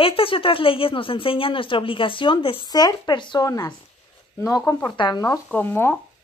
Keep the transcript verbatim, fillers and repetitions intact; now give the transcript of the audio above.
Estas y otras leyes nos enseñan nuestra obligación de ser personas, no comportarnos como